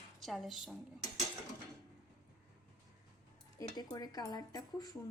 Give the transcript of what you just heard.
চালের সঙ্গে। এতে করে কালারটা খুব সুন্দর।